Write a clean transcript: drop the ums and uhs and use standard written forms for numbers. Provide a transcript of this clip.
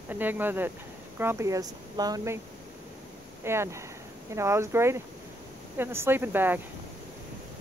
Enigma that Grumpy has loaned me. And, you know, I was great in the sleeping bag.